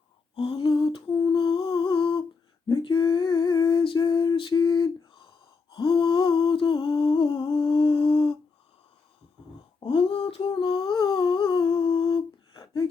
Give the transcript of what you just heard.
Alı turnam ne gezersin havada? Alı turnam ne